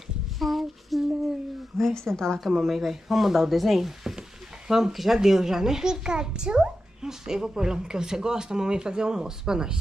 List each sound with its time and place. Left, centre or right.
0.4 s child singing: centre
1.8 s a woman's voice: centre
2.7 s speech: centre